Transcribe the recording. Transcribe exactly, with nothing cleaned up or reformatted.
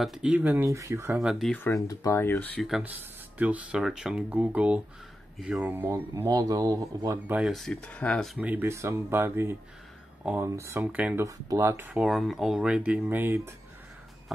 But even if you have a different BIOS, you can still search on Google your mo model, what BIOS it has. Maybe somebody on some kind of platform already made.